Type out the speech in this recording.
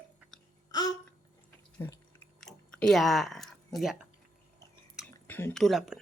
या घ्या तुला पण.